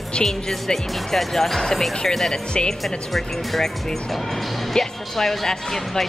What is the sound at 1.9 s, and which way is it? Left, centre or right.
Speech, left.